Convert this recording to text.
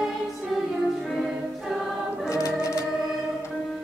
Till you drift away.